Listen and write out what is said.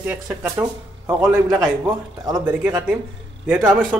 Cake check কাটোঁ, সকলো এইবিলাক আহিব, অলপ দেৰিকৈ কাটিম, যিহেতু আমি।